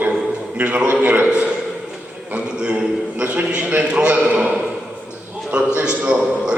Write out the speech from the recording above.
Міжнародні рейси. На сьогоднішній день проведено практично.